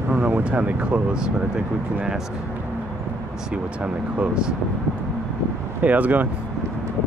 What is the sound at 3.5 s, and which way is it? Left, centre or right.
Speech, right.